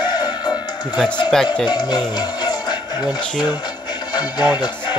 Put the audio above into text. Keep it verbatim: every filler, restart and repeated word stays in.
You've expected me, wouldn't you? You won't expect.